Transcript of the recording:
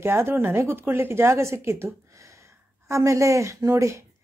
ಆದರೂ ನನಗೆ ಕೂತ್ಕೊಳ್ಳಿಕ್ಕೆ ಜಾಗ ಸಿಕ್ಕಿತ್ತು. ಆಮೇಲೆ ನೋಡಿ.